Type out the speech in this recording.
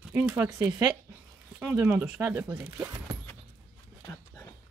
Une fois que c'est fait, on demande au cheval de poser le pied. Hop.